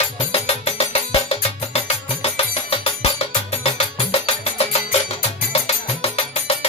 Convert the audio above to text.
(no speech)